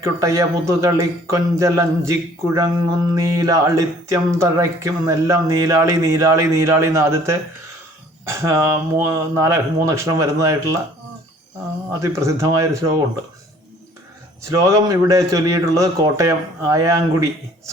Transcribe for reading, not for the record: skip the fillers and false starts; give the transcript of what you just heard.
ക്കുട്ടയ പുതുകളി കൊഞ്ചലഞ്ചിക്കുഴങ്ങുന്നീലാളിത്യം തഴയ്ക്കും എന്നെല്ലാം നീലാളി നീലാളി നീലാളി എന്ന് ആദ്യത്തെ മൂന്നക്ഷരം വരുന്നതായിട്ടുള്ള അതിപ്രസിദ്ധമായൊരു ശ്ലോകമുണ്ട്. ശ്ലോകം ഇവിടെ ചൊല്ലിയിട്ടുള്ളത് കോട്ടയം ആയാങ്കുടി.